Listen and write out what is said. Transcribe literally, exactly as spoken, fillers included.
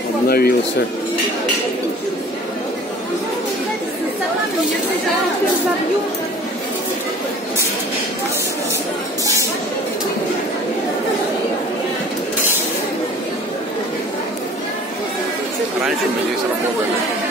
Обновился. Раньше мы здесь работали.